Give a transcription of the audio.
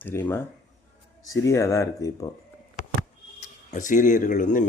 தெரியுமா? சிரியா தான் இருக்குது இப்போ. அசீரியர்கள் வந்து.